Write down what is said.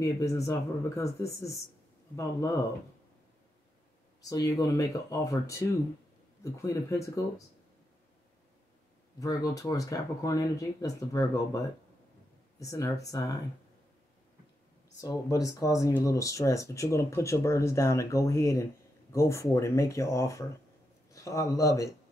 Be a business offer because this is about love. So you're going to make an offer to the Queen of Pentacles. Virgo, Taurus, Capricorn energy. That's the Virgo, but it's an earth sign. So, but it's causing you a little stress. But you're going to put your burdens down and go ahead and go for it and make your offer. I love it.